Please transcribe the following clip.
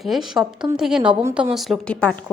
সপ্তম থেকে নবমতম শ্লোকটি পাঠ।